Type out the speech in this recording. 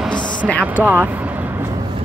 Just snapped off.